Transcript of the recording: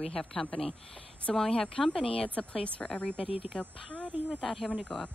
We have company. So when we have company, it's a place for everybody to go potty without having to go up.